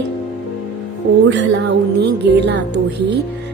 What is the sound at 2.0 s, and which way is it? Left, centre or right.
Music, right.